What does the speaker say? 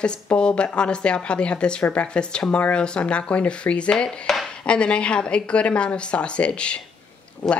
Bowl, but honestly, I'll probably have this for breakfast tomorrow, so I'm not going to freeze it. And then I have a good amount of sausage left.